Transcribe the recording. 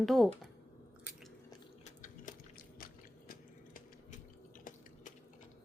Ntuj.